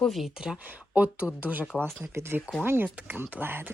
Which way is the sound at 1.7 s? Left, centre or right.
Centre.